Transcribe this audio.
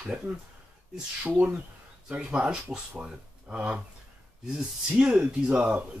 Schleppen ist schon, sage ich mal, anspruchsvoll. Dieses Ziel dieser